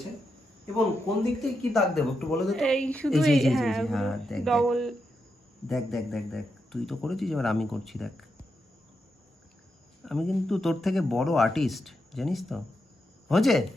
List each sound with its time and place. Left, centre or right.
1.4 s speech: centre
10.0 s speech: centre